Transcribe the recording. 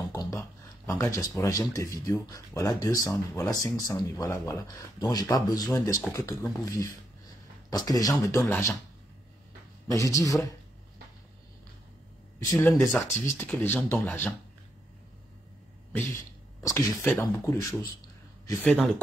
Combat. Banga Diaspora, j'aime tes vidéos. Voilà 200 000, voilà 500 000, voilà, voilà. Donc, je n'ai pas besoin d'escroquer quelqu'un pour vivre. Parce que les gens me donnent l'argent. Mais je dis vrai. Je suis l'un des activistes que les gens donnent l'argent. Mais oui, parce que je fais dans beaucoup de choses. Je fais dans le